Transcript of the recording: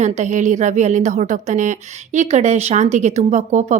ಅಂತ ಹೇಳಿ ರವಿ ಅಲ್ಲಿಂದ ಹೊರಟೋಗ್ತಾನೆ. ಈ ಕಡೆ ಶಾಂತಿಗೆ ತುಂಬ ಕೋಪ.